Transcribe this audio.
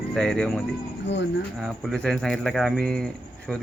त्या एरियामध्ये. हो ना. पोलिसांनी सांगितलं की आम्ही शोध.